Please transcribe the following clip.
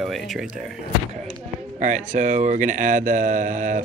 right there. Okay. All right, so we're gonna add the